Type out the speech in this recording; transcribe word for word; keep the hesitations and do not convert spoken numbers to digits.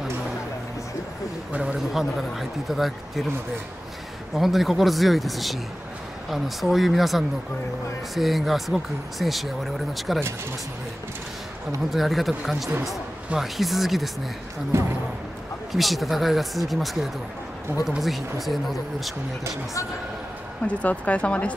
あの我々のファンの方が入っていただいているので、まあ、本当に心強いですし、あのそういう皆さんのこう声援がすごく選手や我々の力になってますので、あの本当にありがたく感じています。まあ、引き続きですね、あの厳しい戦いが続きますけれど、今後ともぜひご声援のほどよろしくお願いいたします。本日はお疲れ様でした。